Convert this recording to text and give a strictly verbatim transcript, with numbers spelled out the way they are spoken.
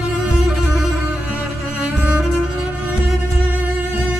(no speech)